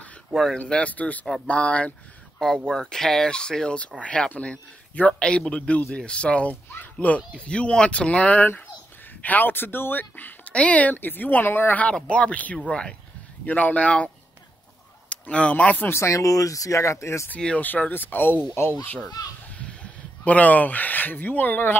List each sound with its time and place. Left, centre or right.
0.3 s speech: centre
0.6 s speech: left
2.4 s speech: centre; by 6.5 s left
6.7 s speech: left
10.5 s a woman's voice: left
11.9 s speech: left
13.5 s speech: left
15.9 s speech: left
17.6 s a woman's voice: left
19.4 s speech: left